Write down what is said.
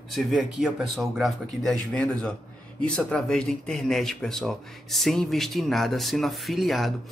Você vê aqui, ó, pessoal, o gráfico aqui das vendas, ó. Isso através da internet, pessoal, sem investir nada, sendo afiliado.